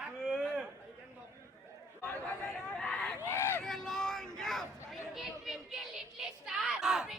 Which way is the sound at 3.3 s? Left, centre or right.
Left.